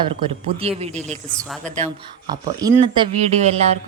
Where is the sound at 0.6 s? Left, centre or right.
Right.